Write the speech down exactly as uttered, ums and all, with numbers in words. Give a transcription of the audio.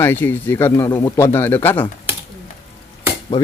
Này chị chỉ cần độ một tuần là được cắt rồi.